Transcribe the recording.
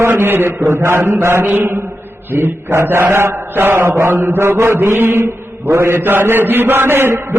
জীবনের প্রধান বাণী। শিক্ষা ছাড়া সব অন্ধ বধির, বয়ে চলে জীবনের।